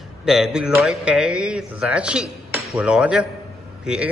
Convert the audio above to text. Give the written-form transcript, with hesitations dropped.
Để mình nói cái giá trị của nó nhé, thì anh.